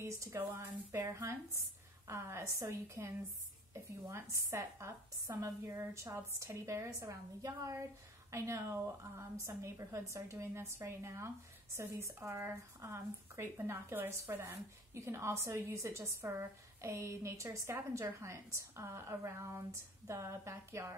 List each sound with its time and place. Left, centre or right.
0.0 s a woman's voice: right
1.0 s a woman's voice: right